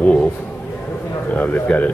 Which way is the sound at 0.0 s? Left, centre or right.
Centre.